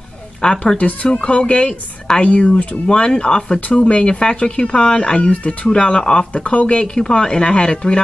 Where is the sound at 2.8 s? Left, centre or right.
Centre.